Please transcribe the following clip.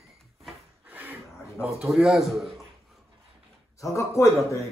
まあとりあえず。三角公園だって。